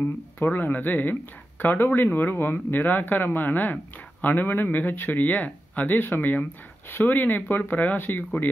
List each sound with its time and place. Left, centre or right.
0.4 s speech: left